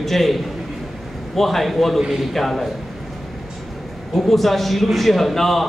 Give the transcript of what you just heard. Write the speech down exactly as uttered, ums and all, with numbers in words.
J 我还我鲁米尼加嘞，不过啥西路去后呢？